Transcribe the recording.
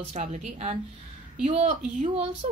Stability, and you also